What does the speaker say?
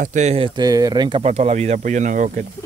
Este renca para toda la vida, pues yo no veo que.